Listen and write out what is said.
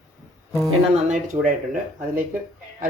എണ്ണ നന്നായിട്ട് ചൂടായിട്ടുണ്ട്. അതിലേക്ക്